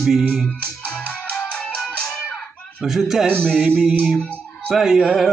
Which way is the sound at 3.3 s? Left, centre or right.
Centre.